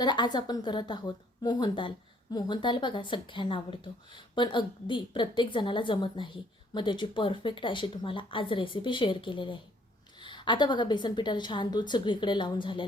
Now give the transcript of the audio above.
तर आज आपण करत आहोत मोहनथाल. मोहनथाल बघा सगळ्यांना आवडतो, पण अगदी प्रत्येक जणाला जमत नाही. मग त्याची परफेक्ट अशी तुम्हाला आज रेसिपी शेअर केलेली आहे. आता बघा बेसन पिठाला छान दूध सगळीकडे लावून झालेलं.